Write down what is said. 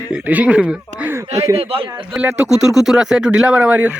তো কুতুর কুতুর আছে, একটু ঢিলা মারামারি।